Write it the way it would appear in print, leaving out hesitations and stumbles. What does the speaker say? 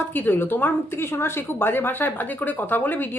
কি রইলো? তোমার মুখ থেকে শোনা সে খুব বাজে ভাষায় বাজে করে কথা বলে ভিডিও।